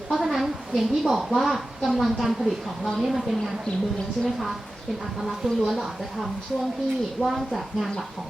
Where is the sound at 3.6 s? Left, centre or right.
Left.